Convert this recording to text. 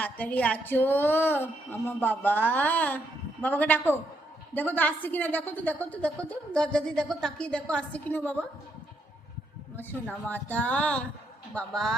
তাড়াতাড়ি আছো আমার বাবা। বাবাকে ডাকো, দেখো তো আসছে কিনা, দেখো তো, দেখো তো, দেখো তো, দরজা দিয়ে দেখো, তাকিয়ে দেখো আসছে কিনা বাবা। আমার সোনা মাতা বাবা।